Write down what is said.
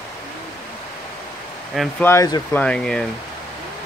And flies are flying in.